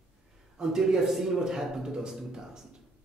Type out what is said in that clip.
Until you have seen what happened to those 2,000.